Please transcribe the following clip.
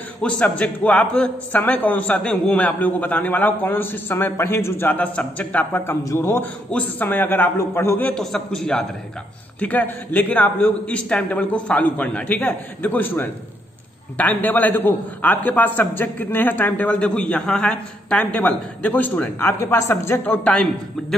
उस सब्जेक्ट को आप समय कौन सा दें वो मैं आप लोगों को बताने वाला हूं। कौन से समय पढ़ें जो ज्यादा सब्जेक्ट आपका कमजोर हो, उस समय अगर आप लोग पढ़ोगे तो सब कुछ याद रहेगा, ठीक है। लेकिन आप लोग इस टाइम टेबल को फॉलो करना, ठीक है। देखो student, time table है, देखो आपके पास सब्जेक्ट कितने हैं, टाइम टेबल देखो यहाँ है टाइम टेबल। देखो स्टूडेंट, आपके पास सब्जेक्ट और टाइम।